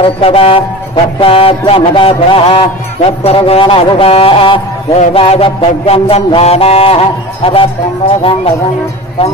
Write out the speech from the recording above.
పశ్చాత్మదాపురః యత్పురుషేణ అభిషా దేవాయ ప్రజ్ఞం.